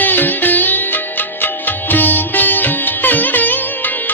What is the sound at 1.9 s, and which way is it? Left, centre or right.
Music, left.